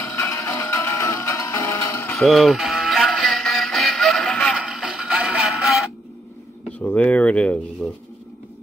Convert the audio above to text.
So there it is, the